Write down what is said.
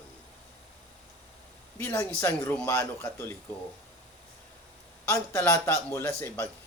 Bilang isang Romano Katoliko, ang talata mula sa